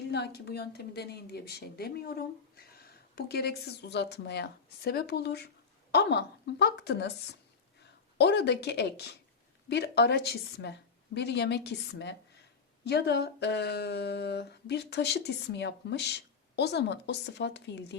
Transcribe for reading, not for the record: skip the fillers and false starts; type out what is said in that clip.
İlla ki bu yöntemi deneyin diye bir şey demiyorum. Bu gereksiz uzatmaya sebep olur. Ama baktınız oradaki ek bir araç ismi, bir yemek ismi ya da bir taşıt ismi yapmış. O zaman o sıfat fiil değil.